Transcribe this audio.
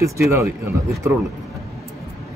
Twist ചെയ്താൽ മതി. കണ്ടോ, ഇത്രേ ഉള്ളൂ.